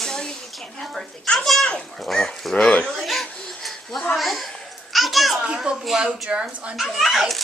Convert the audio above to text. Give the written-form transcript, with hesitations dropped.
You can't have birthday cakes anymore. Oh, really? What happened? Because people blow germs onto the cake.